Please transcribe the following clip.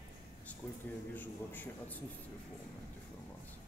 Сколько я вижу, вообще отсутствие полной деформации.